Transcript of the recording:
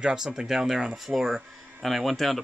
Dropped something down there on the floor, and I went down to